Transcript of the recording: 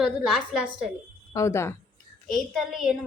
ಅದು ಲಾಸ್ಟಲ್ಲಿ. ಹೌದಾ? ಏಯ್ತಲ್ಲಿ ಏನು.